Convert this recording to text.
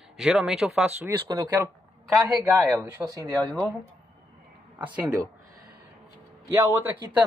Geralmente eu faço isso quando eu quero carregar ela. Deixa eu acender ela de novo. Acendeu. E a outra aqui também.